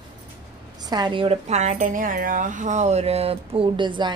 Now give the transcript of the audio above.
சாரியோட பேட்டர்னே அழகாக ஒரு பூ டிசைன்.